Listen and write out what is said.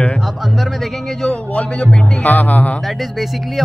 आप अंदर में देखेंगे जो वॉल पे जो पेंटिंग है, that is basically.